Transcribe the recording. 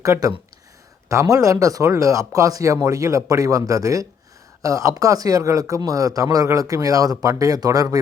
இருக்கட்டும். தமிழ் என்ற சொல் அப்காசிய மொழியில் எப்படி வந்தது? அப்காசியர்களுக்கும் தமிழர்களுக்கும் ஏதாவது பண்டைய தொடர்பு